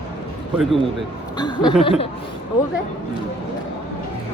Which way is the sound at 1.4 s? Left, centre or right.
Centre.